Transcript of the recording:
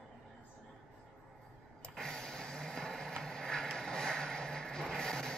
(no speech)